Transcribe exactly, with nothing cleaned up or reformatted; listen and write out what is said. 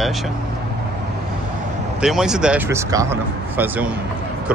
Fecha. Tem umas ideias para esse carro, né? Fazer um.